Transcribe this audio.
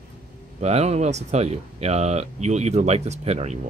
But I don't know what else to tell you. You'll either like this pen or you won't.